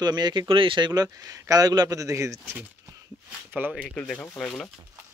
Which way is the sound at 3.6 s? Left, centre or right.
Right.